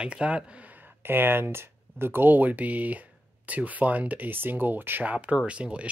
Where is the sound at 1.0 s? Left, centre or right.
Right.